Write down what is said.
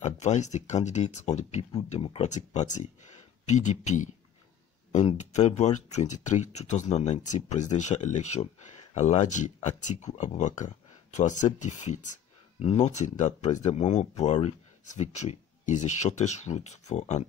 Advised the candidate of the Peoples Democratic Party (PDP) in the February 23, 2019 presidential election, Alhaji Atiku Abubakar, to accept defeat, noting that President Muhammadu Buhari's victory is the shortest route for an.